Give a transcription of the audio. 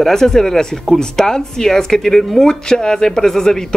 Gracias a las circunstancias que tienen muchas empresas editoriales.